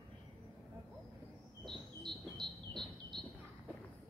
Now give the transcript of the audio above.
(no speech)